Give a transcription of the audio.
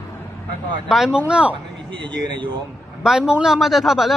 บ่ายโมงแล้ว มันไม่มีที่จะยืนนะโยม บ่ายโมงแล้วไม่ได้ทำบัตรแล้ว。